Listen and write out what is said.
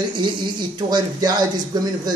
i tuɣa rebda ɛadi zeg wami nebda.